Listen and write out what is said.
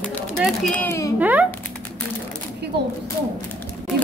내 귀. 응? 귀가 없어.